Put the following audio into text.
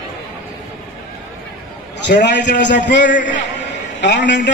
रायजो राजाफोर, आं नोंथां।